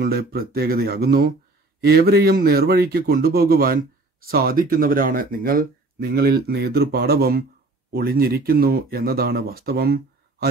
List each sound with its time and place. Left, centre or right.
0.0 s speech: right